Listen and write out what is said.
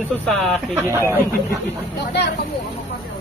Susah kayak gitu. Dokter, kamu.